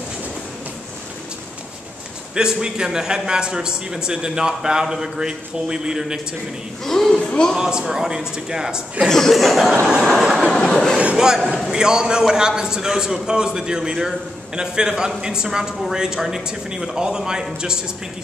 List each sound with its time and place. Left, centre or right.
2.3 s a man's voice: centre
6.8 s speech: centre
7.2 s speech: centre
7.5 s a man's voice: centre
9.1 s speech: centre
9.8 s a sound: centre
10.3 s train: centre
11.1 s a man's voice: centre